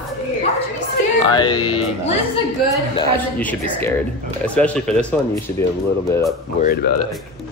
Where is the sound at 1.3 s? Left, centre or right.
Centre.